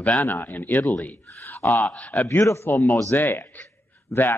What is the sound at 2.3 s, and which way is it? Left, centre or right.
Speech, left.